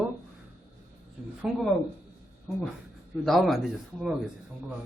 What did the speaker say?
지금 송금하고, 송금, 나오면 안 되죠. 송금하고 계세요. 송금하고.